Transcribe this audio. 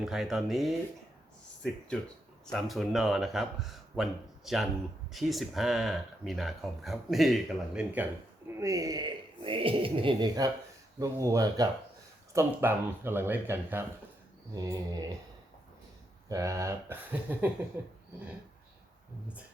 ไทยตอนนี้ 10.30 น นะครับ วันจันทร์ที่ 15 มีนาคมครับ นี่กำลังเล่นกัน นี่นี่นี่นี่ครับ ลูกงัวกับส้มตำกำลังเล่นกันครับ นี่ ครับ